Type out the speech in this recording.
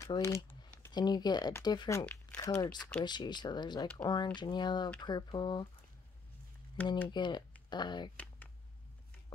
Then you get a different colored squishy. So there's like orange and yellow, purple, and then you get a